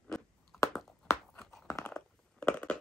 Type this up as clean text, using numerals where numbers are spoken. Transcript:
(no speech)